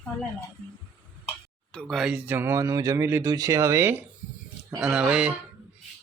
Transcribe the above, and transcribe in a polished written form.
તો ગાઈસ, જમવાનું જમી લીધું છે હવે અને હવે.